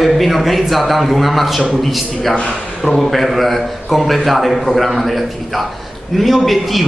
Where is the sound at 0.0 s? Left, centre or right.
Centre.